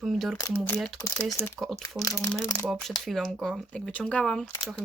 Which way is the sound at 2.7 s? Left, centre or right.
Centre.